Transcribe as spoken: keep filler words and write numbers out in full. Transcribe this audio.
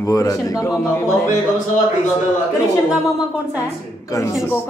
कृष्ण का मामा कौन है? कृष्ण का मामा कौन सा है? कृष्ण को।